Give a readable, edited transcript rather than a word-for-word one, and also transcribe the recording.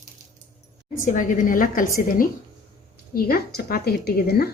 ಇವಾಗ ಇದನ್ನೆಲ್ಲ ಕಲಸಿದ್ದೀನಿ. ಈಗ ಚಪಾತಿ ಹಿಟ್ಟಿಗೆ ಇದನ್ನು.